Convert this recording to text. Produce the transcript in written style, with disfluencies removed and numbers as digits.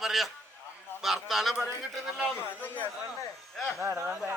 പറയാ, വർത്താനം പറയാൻ കിട്ടുന്നില്ല.